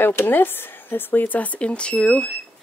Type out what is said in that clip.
I open this, this leads us into